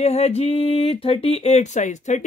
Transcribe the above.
ये है जी 38 साइज।